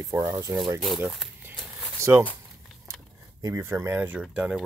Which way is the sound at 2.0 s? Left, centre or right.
Right.